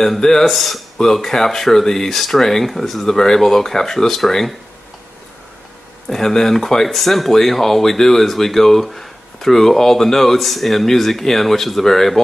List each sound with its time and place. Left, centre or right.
0.0 s speech: centre
6.0 s speech: centre